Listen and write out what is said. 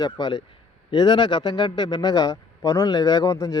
చెప్పాలి. ఏదైనా గతం కంటే మిన్నగా పనుల్ని వేగవంతం.